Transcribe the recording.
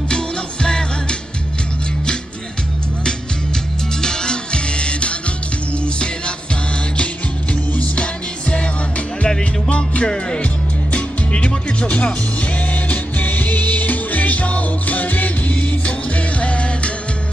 Pour nos frères. La haine à nos trousses et la faim qui nous pousse, la misère. Là, il nous manque quelque chose. Ah. Il y a des pays où les gens au creux des lits font des rêves.